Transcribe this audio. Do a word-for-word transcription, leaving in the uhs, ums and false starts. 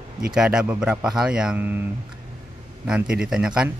Jika ada beberapa hal yang nanti ditanyakan.